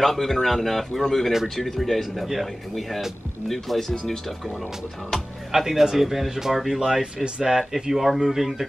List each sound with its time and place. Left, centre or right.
0.0 s speech: centre
3.9 s speech: centre
5.5 s speech: centre